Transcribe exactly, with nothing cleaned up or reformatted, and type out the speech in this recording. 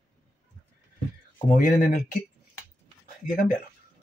Como vienen en el kit, hay que cambiarlo.